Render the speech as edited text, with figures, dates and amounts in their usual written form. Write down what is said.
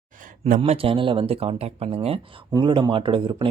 நம்ம சேனலை வந்து காண்டாக்ட் பண்ணுங்கள். உங்களோட மாட்டோட விற்பனை.